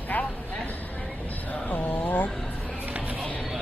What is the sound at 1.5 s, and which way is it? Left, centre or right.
Speech, left.